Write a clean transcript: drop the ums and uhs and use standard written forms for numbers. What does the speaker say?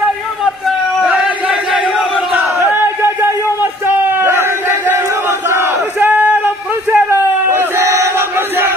യുവമോർച്ച. ജയ് ജയ് ജയ് യുവമോർച്ച. പ്രതിഷേധം, പ്രതിഷേധം.